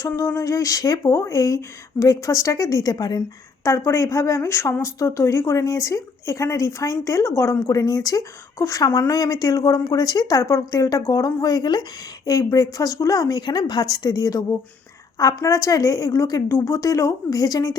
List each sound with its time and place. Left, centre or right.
0.2 s speech: left
2.9 s a woman's voice: left
3.2 s speech: left
7.7 s a woman's voice: left
8.5 s a woman's voice: left
8.8 s a woman's voice: left
16.5 s a woman's voice: left